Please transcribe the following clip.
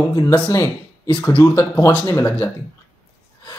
की नस्लें इस खजूर तक पहुंचने में लग जाती।